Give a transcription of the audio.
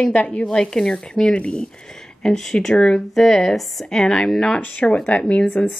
That you like in your community. And she drew this, and I'm not sure what that means in